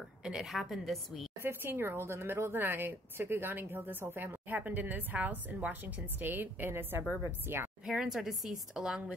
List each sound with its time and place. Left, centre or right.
0.2 s a sound: centre
0.5 s a woman's voice: centre
1.4 s a woman's voice: right
7.8 s speech: centre